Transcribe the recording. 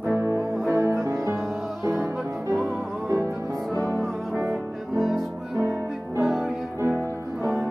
We'll hunt the love like the warmth of the sun, and this will be our year to climb.